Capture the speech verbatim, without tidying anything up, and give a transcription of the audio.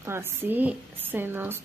Así se nos